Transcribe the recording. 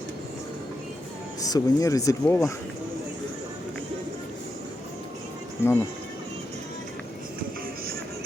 Сувеніри зі Львова. Ну-ну.